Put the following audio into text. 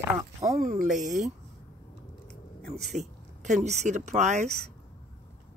Are only, let me see. Can you see the price?